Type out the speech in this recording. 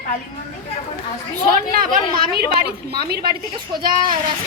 কালী মন্দিরকে যখন আসবি, শোন না, বল মামির বাড়ি থেকে সোজা রাস্তা।